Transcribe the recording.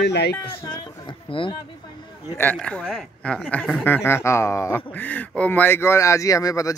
Like. ये तो hippo है। ओ my God, आज ही हमें पता।